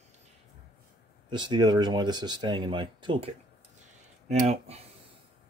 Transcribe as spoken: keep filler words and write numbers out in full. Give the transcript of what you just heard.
This is the other reason why this is staying in my toolkit. Now,